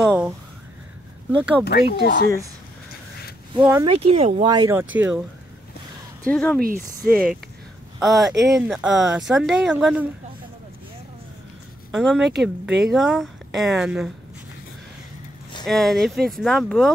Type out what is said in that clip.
Oh, look how big this is. Well, I'm making it wider too. This is gonna be sick. In Sunday, I'm gonna make it bigger, and if it's not broke.